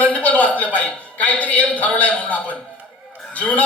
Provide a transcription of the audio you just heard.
पण वाचलं पाहिजे. काहीतरी एम ठरवलंय म्हणून आपण जीवनात.